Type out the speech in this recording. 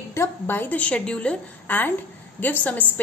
Picked up by the scheduler and give some space.